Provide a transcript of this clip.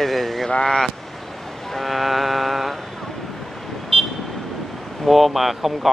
Thì người ta mua mà không còn.